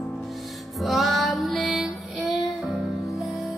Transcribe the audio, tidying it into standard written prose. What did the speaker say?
Falling in love.